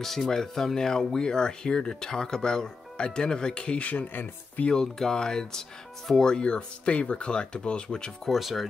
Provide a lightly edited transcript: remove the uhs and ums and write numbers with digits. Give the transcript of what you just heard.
You can see by the thumbnail, we are here to talk about identification and field guides for your favorite collectibles, which of course are